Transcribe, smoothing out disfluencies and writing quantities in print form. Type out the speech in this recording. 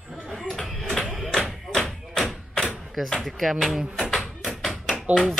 Because they're coming over.